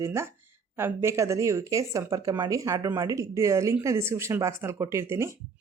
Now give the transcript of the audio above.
ಬೇಕಾದಲ್ಲಿ ಇವಕ್ಕೆ ಸಂಪರ್ಕ ಮಾಡಿ ಆರ್ಡ್ರ್ ಮಾಡಿ. ಲಿಂಕ್ನ ಡಿಸ್ಕ್ರಿಪ್ಷನ್ ಬಾಕ್ಸ್ನಲ್ಲಿ ಕೊಟ್ಟಿರ್ತೀನಿ.